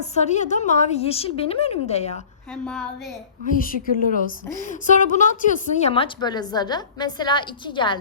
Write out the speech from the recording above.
Sarı ya da mavi, yeşil benim önümde ya. He, mavi. Ay şükürler olsun. Sonra bunu atıyorsun Yamaç böyle zarı. Mesela 2 geldi.